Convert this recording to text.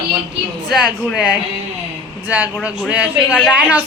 যা ঘুরে আয়, যা ঘুরে ঘুরে আসুক। আর রায়ন।